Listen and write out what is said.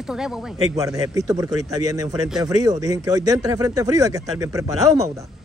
Debo, güey. Ey, guarde ese pisto porque ahorita viene en frente frío. Dicen que hoy dentro de frente frío hay que estar bien preparado, Mauda.